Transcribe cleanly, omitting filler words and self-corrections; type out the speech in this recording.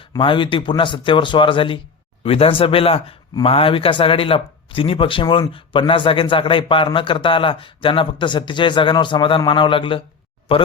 महायुती पुन्हा सत्तेवर स्वार झाली. विधानसभेला महाविकास आघाडीला तिन्ही पक्ष मिळून 50 जागांचा आकडाही पार न करता आला. त्यांना फक्त 47 जागांवर समाधान मानावं लागलं.